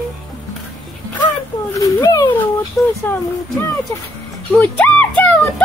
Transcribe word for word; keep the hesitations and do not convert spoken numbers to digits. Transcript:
¿Cuánto dinero botó esa muchacha? ¡Muchacha, botó!